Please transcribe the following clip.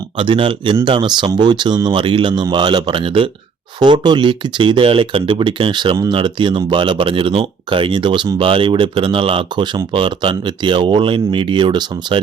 അതിനാൽ എന്താണ് സംഭവിച്ചതെന്നും അറിയില്ലെന്നും ബാല പറഞ്ഞത്. ഫോട്ടോ ലീക്ക് ചെയ്തയാളെ കണ്ടുപിടിക്കാൻ ശ്രമം നടത്തിയെന്നും ബാല പറഞ്ഞിരുന്നു. കഴിഞ്ഞ ദിവസം ബാലയുടെ പിറന്നാൾ ആഘോഷം പകർത്താൻ എത്തിയ ഓൺലൈൻ മീഡിയയോട്.